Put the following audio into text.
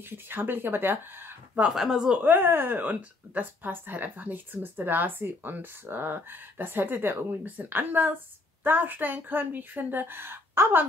Richtig hampelig, aber der war auf einmal so, und das passt halt einfach nicht zu Mr. Darcy und das hätte der irgendwie ein bisschen anders darstellen können, wie ich finde. Aber